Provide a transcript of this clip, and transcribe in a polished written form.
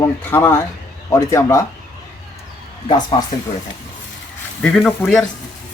এবং থানায় অরিতে আমরা গাছ পার্সেল করে থাকি। বিভিন্ন কুরিয়ার।